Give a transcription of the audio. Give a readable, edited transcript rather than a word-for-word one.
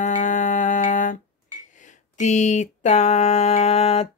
Tita.